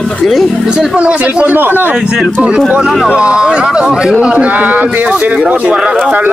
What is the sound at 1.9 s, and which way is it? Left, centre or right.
Speech, centre.